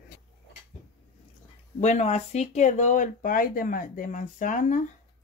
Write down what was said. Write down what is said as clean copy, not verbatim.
Bueno, así quedó el pie de manzana.